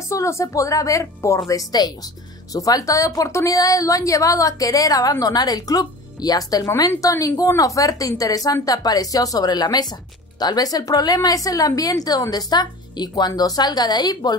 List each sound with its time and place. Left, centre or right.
0.1 s a woman's voice: left